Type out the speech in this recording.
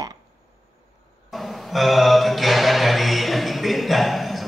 Kegiatan dari FIP enggak.